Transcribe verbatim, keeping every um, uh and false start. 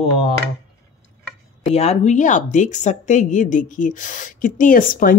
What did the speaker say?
तैयार हुई है। आप देख सकते हैं, ये देखिए कितनी स्पंज।